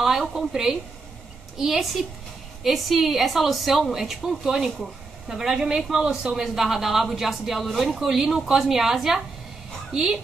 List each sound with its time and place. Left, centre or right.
0.0 s a woman's voice: centre
6.3 s a woman's voice: centre